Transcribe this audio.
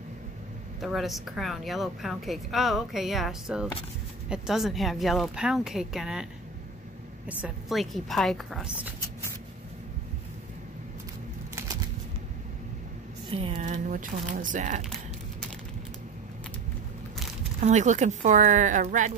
The Reddest Crown, yellow pound cake. Oh, okay, yeah. So it doesn't have yellow pound cake in it. It's a flaky pie crust. And which one was that? I'm like looking for a red.